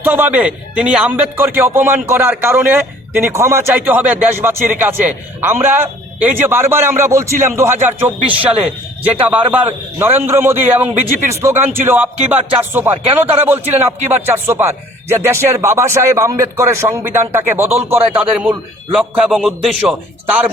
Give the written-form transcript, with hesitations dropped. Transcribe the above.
ভাবে তিনি আম্বেদকরকে অপমান করার কারণে তিনি ক্ষমা চাইতে হবে দেশবাসীর কাছে। আমরা এই যে বারবার আমরা বলছিলাম 2024 সালে, যেটা বারবার নরেন্দ্র মোদী এবং বিজেপির স্লোগান ছিল আপকি বার 400 পার। কেন তারা বলছিলেন আপকি বার 400 পার? যে দেশের বাবা সাহেব আম্বেদকরের সংবিধানটাকে বদল করায় তাদের মূল লক্ষ্য এবং উদ্দেশ্য। তার।